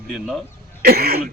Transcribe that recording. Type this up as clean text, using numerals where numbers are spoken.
எப்படின்னா உங்களுக்கு.